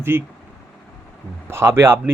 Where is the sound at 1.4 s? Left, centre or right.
Right.